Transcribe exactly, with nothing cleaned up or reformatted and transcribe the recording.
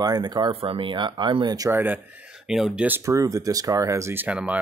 Buying the car from me. I, I'm gonna try to, you know, disprove that this car has these kind of miles.